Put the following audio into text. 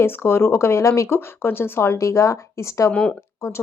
వేసుకోరు. ఒకవేళ మీకు కొంచెం సాల్టీగా ఇష్టము, కొంచెం.